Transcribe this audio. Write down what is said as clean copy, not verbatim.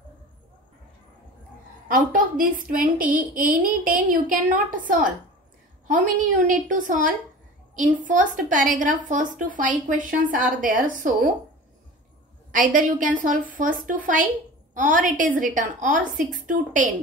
Out of these 20, any 10 you cannot solve. How many you need to solve? In first paragraph, first to 5 questions are there. So either you can solve first to 5 or it is written or 6 to 10.